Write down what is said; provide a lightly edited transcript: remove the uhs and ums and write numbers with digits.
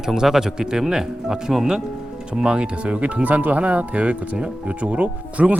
경사가 적기 때문에 막힘없는 전망이 돼서 여기 동산도 하나 되어 있거든요. 이쪽으로 구룡산.